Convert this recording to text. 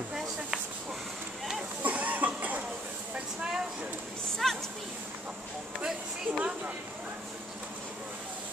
Big smile. Sat me. Look, see, Mum.